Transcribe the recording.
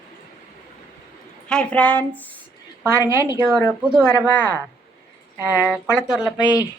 Hi friends, பாருங்கள், இன்றைக்கி ஒரு புது வரவாக குளத்தூரில் போய்.